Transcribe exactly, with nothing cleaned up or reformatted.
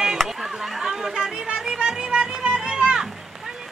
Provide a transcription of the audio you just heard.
Vamos arriba, arriba, arriba, arriba, arriba.